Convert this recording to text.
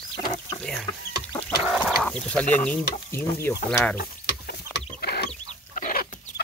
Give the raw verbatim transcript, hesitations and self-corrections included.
Vean. Esto salía en indio claro.